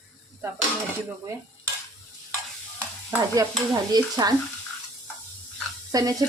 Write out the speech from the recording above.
तर आपण भाजी बघूया. भाजी आपली झाली आहे छान. चण्याचे.